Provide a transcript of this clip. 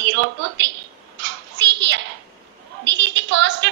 0 to 3. See here, this is the first.